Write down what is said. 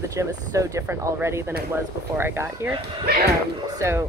The gym is so different already than it was before I got here. So.